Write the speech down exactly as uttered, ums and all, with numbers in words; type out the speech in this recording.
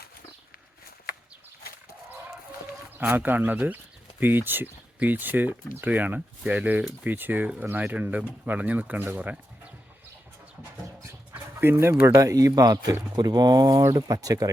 ആ കാണുന്നത് peach peach tree ആണ്. അതിൽ പീച്ച് നന്നായിട്ടുണ്ട്, വിളഞ്ഞു നിൽക്കുന്നുണ്ട് കുറേ. പിന്നെ ഇവിടെ ഈ ഭാഗത്ത് ഒരുപാട് പച്ചക്കറി.